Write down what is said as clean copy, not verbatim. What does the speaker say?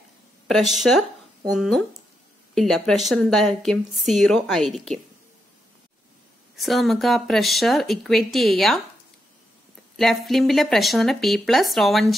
Pressure ഒന്നും ഇല്ല. Pressure എന്തായിരിക്കും? സീറോ ആയിരിക്കും. സോ നമുക്ക് ആ പ്രഷർ ഇക്വേറ്റ് ചെയ്യാം. ലെഫ്റ്റ് ലിംബിലെ പ്രഷർ തന്നെ P plus rho one.